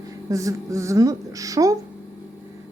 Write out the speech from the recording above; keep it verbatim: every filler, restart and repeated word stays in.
З, з, шов.